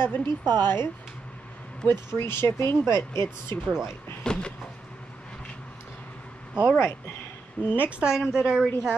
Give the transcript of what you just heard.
$75 with free shipping, but it's super light. All right, next item that I already have.